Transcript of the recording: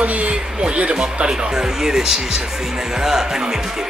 当にもう家でまったりな。家で シーシャ吸いながらアニメ見てる。